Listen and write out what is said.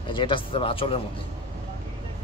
এই যে এটা আসতে যাবে আঁচলের মধ্যে।